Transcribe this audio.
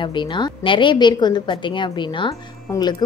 அப்படின்னா நிறைய பேருக்கு வந்து பார்த்தீங்க அப்படின்னா உங்களுக்கு.